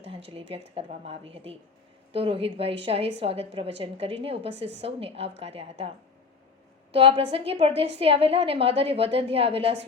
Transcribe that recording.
શ્રદ્ધાંજલિ વ્યક્ત કરવામાં આવી હતી. તો રોહિતભાઈ શાહે સ્વાગત પ્રવચન કરીને ઉપસ્થિત સૌને આવકાર્યા હતા. તો આ પ્રસંગે પરદેશથી આવેલા અને માદરે વતનથી આવેલા.